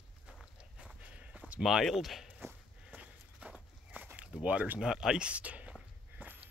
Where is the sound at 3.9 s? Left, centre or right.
Right.